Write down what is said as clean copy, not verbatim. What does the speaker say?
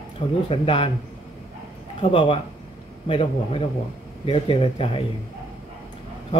เขารู้สันดาน เขาบอกว่า ไม่ต้องห่วงไม่ต้องห่วงเดี๋ยวเจรจาเอง เขา